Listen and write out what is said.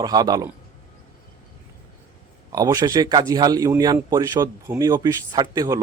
ফরহাদ আলম। অবশেষে কাজিহাল ইউনিয়ন পরিষদ ভূমি অফিস ছাড়তে হল।